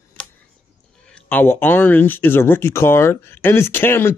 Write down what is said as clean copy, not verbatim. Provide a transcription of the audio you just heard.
Our orange is a rookie card, and it's Cameron.